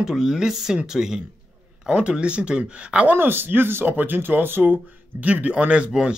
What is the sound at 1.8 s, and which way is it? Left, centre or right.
Speech, right.